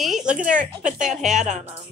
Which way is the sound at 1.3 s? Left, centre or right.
Right.